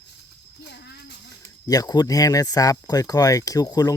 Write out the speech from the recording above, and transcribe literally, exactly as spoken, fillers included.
อย่าขุดแห้งนะซับค่อยๆคิ้วขุดลง